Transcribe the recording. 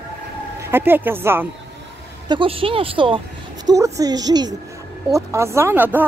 Опять азан. Такое ощущение, что в Турции жизнь от азана до